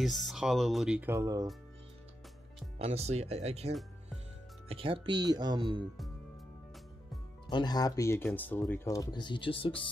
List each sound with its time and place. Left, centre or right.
0.0 s speech: centre
2.8 s speech: centre
7.4 s speech: centre